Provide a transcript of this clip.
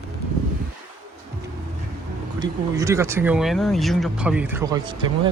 그리고 유리 같은 경우에는 이중접합이 들어가 있기 때문에